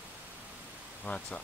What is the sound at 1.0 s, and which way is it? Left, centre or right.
Speech, centre.